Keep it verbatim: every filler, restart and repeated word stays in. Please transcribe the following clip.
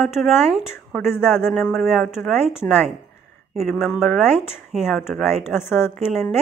Have to write? What is the other number we have to write? nine. You remember, right? You have to write a circle and a